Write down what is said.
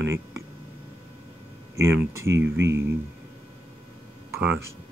MTV.